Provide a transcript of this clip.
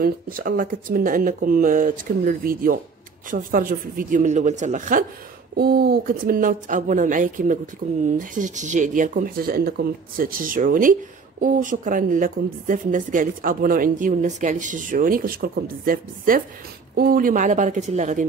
ان شاء الله كنتمنى انكم تكملوا الفيديو، تفرجوا في الفيديو من الأول حتى الآخر، وكنتمناو تابوناو معايا كما قلت لكم، محتاجه التشجيع ديالكم، محتاجه انكم تشجعوني. وشكرا لكم بزاف الناس كاع اللي تابوناو عندي والناس كاع اللي شجعوني، كنشكركم بزاف بزاف. واليوم على بركة الله غادي.